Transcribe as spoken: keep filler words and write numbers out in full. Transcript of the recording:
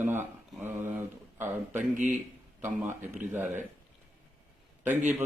ಜನ ಆ, ಆ, ತಂಗಿ ತಮ್ಮ ಇಬ್ಬರಿದ್ದಾರೆ. ತಂಗಿ.